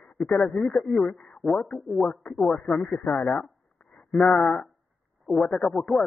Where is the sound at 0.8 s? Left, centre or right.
Centre.